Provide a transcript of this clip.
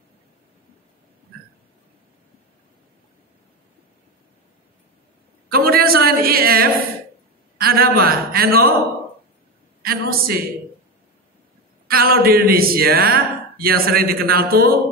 Kemudian selain IF ada apa? NOC. Kalau di Indonesia yang sering dikenal tuh